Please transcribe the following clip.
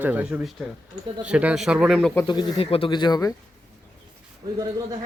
420 টাকা। সেটা সর্বনিম্ন কত কেজি থেকে কত কেজি হবে?